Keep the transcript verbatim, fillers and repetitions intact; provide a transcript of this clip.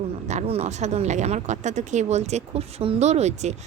দারুণ অসাধারণ লাগে। আমার কর্তা তো খেয়ে বলছে খুব সুন্দর হয়েছে।